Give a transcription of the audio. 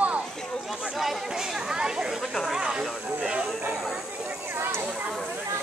Look how.